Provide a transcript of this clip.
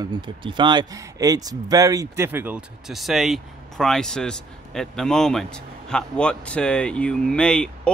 155. It's very difficult to say prices at the moment. What you may